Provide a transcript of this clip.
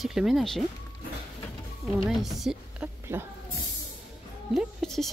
Article ménager. On a ici, hop là, les petits.